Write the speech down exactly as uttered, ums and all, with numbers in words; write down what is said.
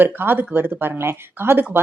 காதுக்கு வருது பாருங்களேன். காதுக்கு.